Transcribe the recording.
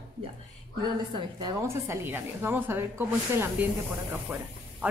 Ya. ¿Y dónde está mi hijita? Vamos a salir, amigos. Vamos a ver cómo está el ambiente por acá afuera.